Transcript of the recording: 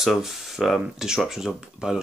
Of disruptions of biological.